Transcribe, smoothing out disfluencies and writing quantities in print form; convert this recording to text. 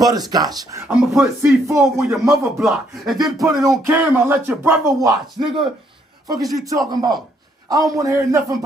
Butterscotch. I'ma put C4 on your mother block and then put it on camera and let your brother watch, nigga. Fuck is you talking about? I don't wanna hear nothing.